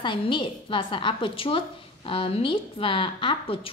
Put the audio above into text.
Xài mid và xài upper. Mid và upper.